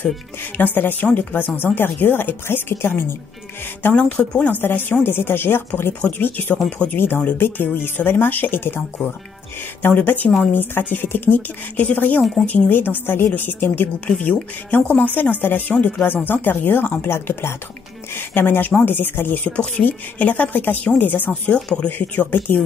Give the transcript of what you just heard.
Feu. L'installation de cloisons intérieures est presque terminée. Dans l'entrepôt, l'installation des étagères pour les produits qui seront produits dans le BTOI Sovelmash était en cours. Dans le bâtiment administratif et technique, les ouvriers ont continué d'installer le système d'égouts pluviaux et ont commencé l'installation de cloisons intérieures en plaques de plâtre. L'aménagement des escaliers se poursuit et la fabrication des ascenseurs pour le futur BTOI.